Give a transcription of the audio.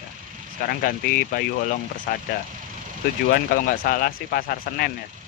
Sekarang ganti Bayu Holong Persada. Tujuan kalau nggak salah sih Pasar Senen ya.